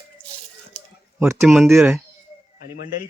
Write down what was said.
वरती मंदिर आहे. आणि मंडळी.